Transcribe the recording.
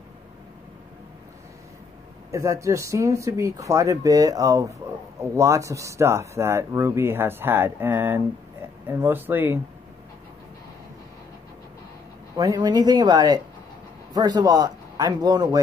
Is that there seems to be quite a bit of lots of stuff that Rubie's has had, and mostly when you think about it, first of all, I'm blown away.